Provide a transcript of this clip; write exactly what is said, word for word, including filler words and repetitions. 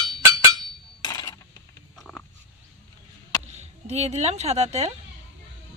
দিয়ে দিলাম সাদা তেল।